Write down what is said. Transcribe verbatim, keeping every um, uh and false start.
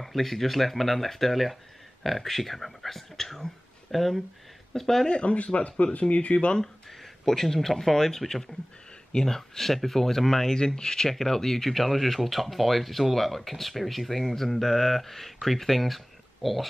Lissy just left, my nan left earlier, because uh, she came round with presents too. Um, that's about it. I'm just about to put some YouTube on, watching some top fives, which I've, you know, said before is amazing. You should check it out. The YouTube channel is just called Top Fives. It's all about like conspiracy things and uh, creepy things. Awesome.